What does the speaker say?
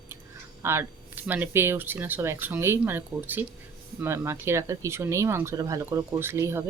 আর মানে পেরে উঠছি না, সব একসঙ্গেই মানে করছি, মাখিয়ে রাখার কিছু নেই, মাংসটা ভালো করে কষলেই হবে।